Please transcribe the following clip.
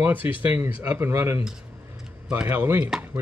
Wants these things up and running by Halloween.